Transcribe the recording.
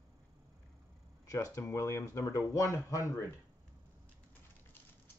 Justin Williams, number to 100.